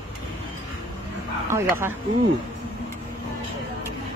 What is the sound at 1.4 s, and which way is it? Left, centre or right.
Speech, centre.